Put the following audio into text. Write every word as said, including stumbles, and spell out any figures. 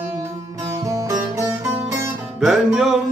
Ben